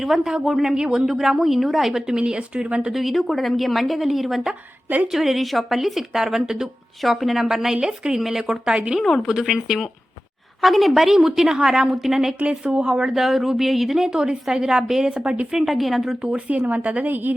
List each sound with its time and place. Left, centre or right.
0.0 s a woman's voice: centre
2.1 s speech: right
2.9 s a woman's voice: centre
7.0 s a woman's voice: centre; by 8.2 s right
8.2 s a woman's voice: centre
10.6 s a woman's voice: centre
11.4 s a woman's voice: right
11.9 s a woman's voice: centre
12.4 s speech: right
13.1 s a woman's voice: centre
14.1 s a woman's voice: right
15.1 s speech: right
15.6 s a woman's voice: centre
16.3 s a woman's voice: right